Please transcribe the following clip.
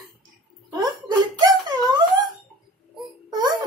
Ha? Galit ka? Kay mama mo? Ha?